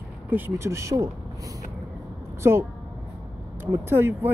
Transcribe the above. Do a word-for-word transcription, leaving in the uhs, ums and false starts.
Pushed me to the shore. So I'm gonna tell you right.